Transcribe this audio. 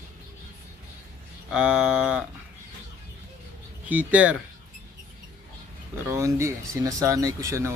Heater. Pero hindi, sinasanay ko siya na.